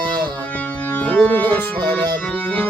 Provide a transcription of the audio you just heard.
ঘুরলে সারা।